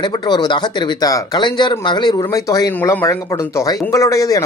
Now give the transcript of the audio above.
நடைபெற்று வருவதாக தெரிவித்தார். கலைஞர் மகளிர் உரிமை தொகையின் மூலம் வழங்கப்படும் தொகை உங்களுடையது என.